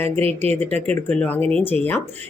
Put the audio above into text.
Great ചെയ്തിട്ടൊക്കെ എടുക്കുമല്ലോ, അങ്ങനെയും ചെയ്യാം.